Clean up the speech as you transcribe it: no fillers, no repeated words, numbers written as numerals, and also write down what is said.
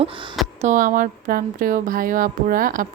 তো আমার প্রাণপ্রিয় ভাই ও আপুরা,